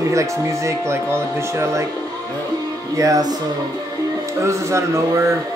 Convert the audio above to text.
He likes music, like all the good shit I like. Yeah, so it was just out of nowhere.